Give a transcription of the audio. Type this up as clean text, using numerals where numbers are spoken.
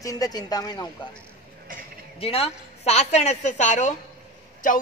चिंतामणी नवकार. जिण सासणस्स सारो.